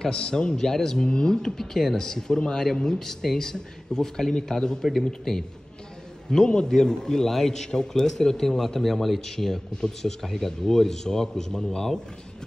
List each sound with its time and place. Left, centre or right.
0.0 s speech: centre